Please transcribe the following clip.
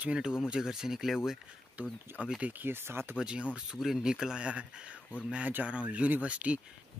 Minute हुए मुझे घर से निकले हुए, तो अभी देखिए 7 बजे हैं और सूर्य निकल आया है और मैं जा रहा हूँ यूनिवर्सिटी।